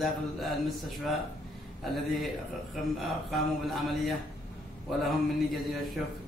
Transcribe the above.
داخل المستشفى الذي قاموا بالعملية، ولهم مني جزيل الشكر.